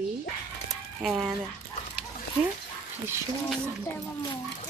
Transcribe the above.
And here, I show you something.